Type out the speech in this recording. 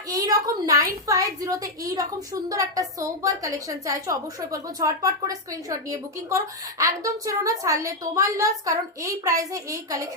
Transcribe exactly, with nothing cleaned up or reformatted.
এইরকম nine five জিরোতে এইরকম সুন্দর একটা সোবার কালেকশন চাইছো, অবশ্যই বলবো ঝটপট করে স্ক্রিনশট নিয়ে বুকিং করো। একদম ছেড়ো না, ছাড়লে তোমার লস, কারণ এই প্রাইসে এই কালেকশন।